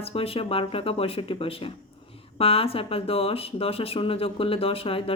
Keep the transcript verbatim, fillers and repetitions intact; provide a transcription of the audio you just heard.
পয়সা, বারো টাকা পঁয়ষট্টি পয়সা। পাঁচ আর পাঁচ দশ, দশ আর শূন্য যোগ করলে দশ হয়। দশ।